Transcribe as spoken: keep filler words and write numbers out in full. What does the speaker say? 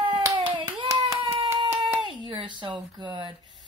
Yay! You're so good.